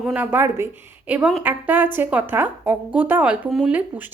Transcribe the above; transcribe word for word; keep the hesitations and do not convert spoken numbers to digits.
বাড়বে। এবং একটা আছে কথা, অজ্ঞতা অল্প মূল্যের পুষ্টি।